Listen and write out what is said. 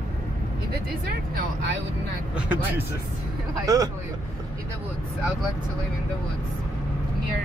In the desert? No, I would not like to live in the woods. I would like to live in the woods near.